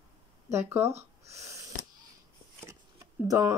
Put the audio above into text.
D'accord? Dans